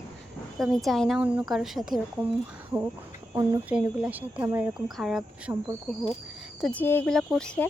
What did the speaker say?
তো আমি চাই না অন্য কারোর সাথে এরকম হোক, অন্য ফ্রেন্ডগুলোর সাথে আমার এরকম খারাপ সম্পর্ক হোক। তো যে এগুলো করছে।